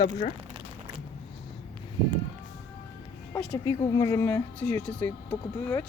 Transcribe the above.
Dobrze. Właśnie pików możemy coś jeszcze sobie pokupywać.